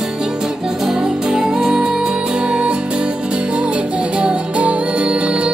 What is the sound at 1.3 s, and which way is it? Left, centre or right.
Music, centre.